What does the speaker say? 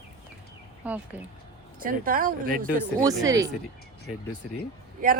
Okay. చింత red ఉసిరి. ఉసిరి. రెడ్ ఉసిరి.